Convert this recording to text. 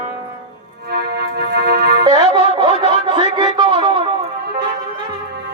এ বন্ধু জানছি কি তুই?